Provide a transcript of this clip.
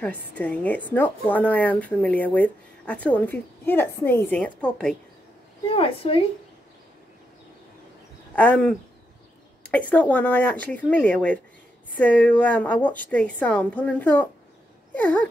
Interesting. It's not one I am familiar with at all. And if you hear that sneezing, it's Poppy. You all right, sweetie? It's not one I'm actually familiar with. So I watched the sample and thought, yeah,